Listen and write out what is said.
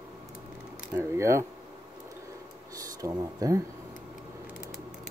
There we go. Still not there.